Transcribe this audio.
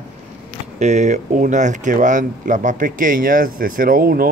Unas que van, las más pequeñas, de 0 a 1.